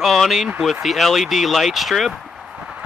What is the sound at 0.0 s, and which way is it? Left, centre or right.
Speech, centre.